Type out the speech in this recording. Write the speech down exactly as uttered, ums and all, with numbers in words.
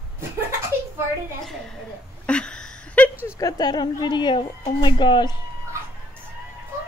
I farted as I hit it. I just got that on video. Oh my gosh.